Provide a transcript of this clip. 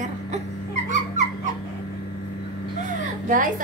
Guys,